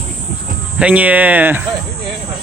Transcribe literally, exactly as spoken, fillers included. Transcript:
형님.